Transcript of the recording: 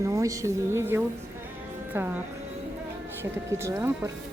Жіночий відділ. Так, ще такий джемпер.